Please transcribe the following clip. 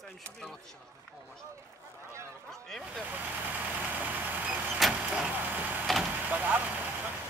אתה רוצה שאנחנו פה ממש. אם אתה יכול.